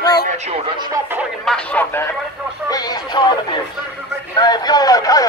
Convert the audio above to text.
Their children, stop putting masks on them. It is child abuse. Now, if you're okay.